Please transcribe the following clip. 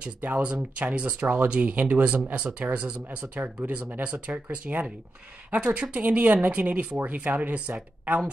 As Taoism, Chinese astrology, Hinduism, esotericism, esoteric Buddhism, and esoteric Christianity. After a trip to India in 1984, he founded his sect, Aum.